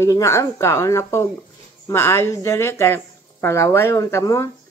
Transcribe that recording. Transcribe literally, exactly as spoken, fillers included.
Ginaan kaon ako maayo diri kay palaway ta mo.